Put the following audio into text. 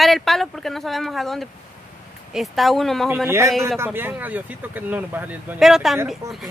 El palo porque no sabemos a dónde está uno más o menos para irlo también a Diosito que no nos va a salir el dueño. Pero también.